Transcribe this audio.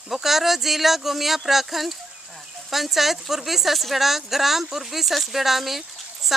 बोकारो जिला गोमिया प्रखंड पंचायत पूर्वी ससबेड़ा ग्राम पूर्वी ससबेड़ा में।